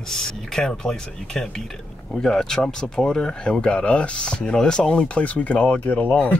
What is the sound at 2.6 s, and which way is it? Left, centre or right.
Speech, left.